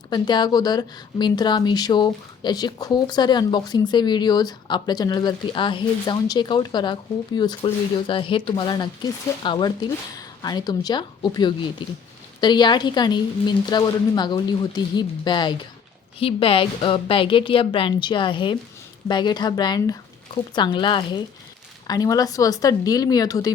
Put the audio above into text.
पण त्या अगोदर मिंत्रा, मिशो याचे खूप सारे अनबॉक्सिंगचे व्हिडिओज आपल्या चॅनलवरती आहेत, जाऊन चेकआउट करा. खूप युजफुल व्हिडिओज आहेत, तुम्हाला नक्कीच ते आवडतील आणि तुमच्या उपयोगी येतील. तर या ठिकाणी मिंत्रावरून मी मागवली होती ही बॅग. ही बॅग बॅगेट या ब्रँडची आहे. बॅगेट हा ब्रँड खूप चांगला आहे आणि मला स्वस्त डील मिळत होती.